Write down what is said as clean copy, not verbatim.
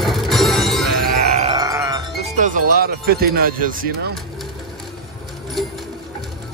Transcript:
This does a lot of 50 nudges, you know?